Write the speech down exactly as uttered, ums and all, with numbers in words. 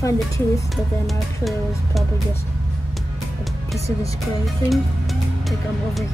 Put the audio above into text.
Find the tooth, but then actually it was probably just a piece of this gray thing, like I'm over here.